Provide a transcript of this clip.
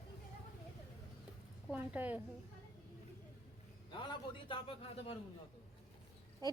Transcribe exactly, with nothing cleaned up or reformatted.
কোনটা? না না, বৌদি চাপা খাওয়াতে পারবো না অত।